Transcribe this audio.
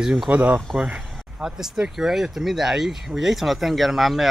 Nézzünk oda akkor. Hát ez tök jó, eljöttem idáig. Ugye itt van a tenger már.